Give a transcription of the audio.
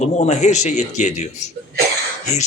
Ona her şey etki ediyor. Her